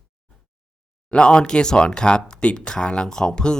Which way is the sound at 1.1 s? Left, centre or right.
Centre.